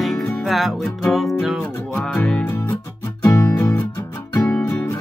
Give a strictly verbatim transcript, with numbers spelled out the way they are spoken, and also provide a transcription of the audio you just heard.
Think that we both know why.